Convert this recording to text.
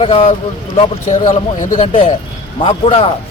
లోపల చేరగలము. ఎందుకంటే మాకు కూడా